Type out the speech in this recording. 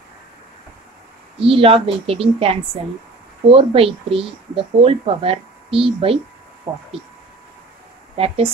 E log will getting cancelled. 4 by 3 the whole power t by 40. That is